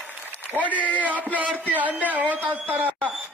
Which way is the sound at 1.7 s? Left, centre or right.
Right.